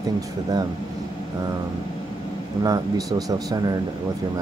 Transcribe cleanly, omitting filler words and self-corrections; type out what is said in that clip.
things for them. And not be so self-centered with your